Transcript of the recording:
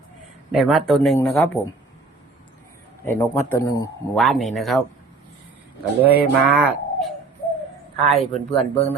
ได้มาตัวหนึ่งนะครับผม ได้นกมาตัวหนึ่งเมื่อวานนี้นะครับ ก็เลยมาถ่ายเพื่อนๆเบิ่ง